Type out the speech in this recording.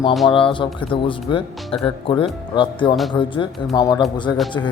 মামারা সব খেতে বসবে এক এক করে। রাত্রে অনেক হয়েছে, এই মামারা বসে গেছে।